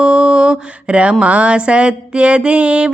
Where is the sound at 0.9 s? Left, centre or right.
Right.